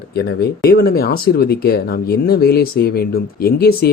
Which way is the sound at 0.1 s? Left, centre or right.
Left.